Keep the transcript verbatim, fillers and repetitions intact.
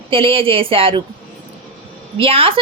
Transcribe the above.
తెలియజేశారు. వ్యాసు.